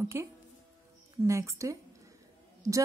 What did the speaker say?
Okay, next.